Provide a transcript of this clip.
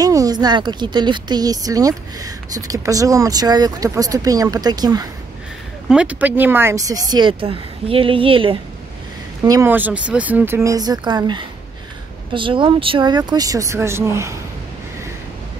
Не знаю, какие-то лифты есть или нет. Все-таки пожилому человеку-то по ступеням по таким. Мы-то поднимаемся все это еле-еле не можем с высунутыми языками. Пожилому человеку еще сложнее.